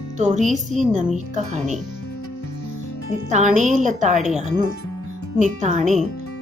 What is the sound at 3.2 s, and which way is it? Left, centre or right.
Speech, centre.